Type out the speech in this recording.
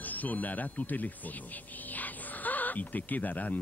Sonará tu teléfono y te quedarán.